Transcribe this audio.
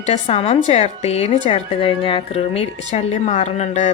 സമം ചേർത്ത് തേന് ചേർത്ത് കഴിഞ്ഞാൽ കൃമി ശല്യം മാറുന്നുണ്ട്.